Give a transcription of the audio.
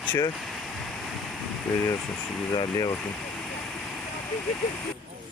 Görüyorsunuz, şu güzelliğe bakın.